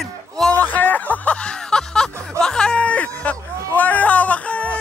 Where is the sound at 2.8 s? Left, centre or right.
Left.